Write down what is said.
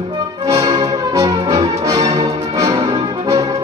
(no speech)